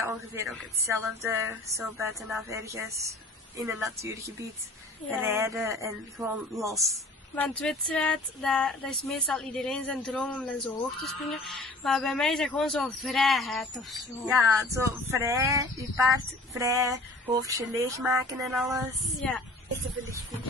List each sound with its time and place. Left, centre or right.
0.0 s a woman's voice: centre